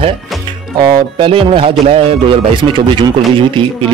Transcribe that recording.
है। और पहले इन्होंने हाथ जलाया है 2022 में 24 जून को रिलीज हुई थी।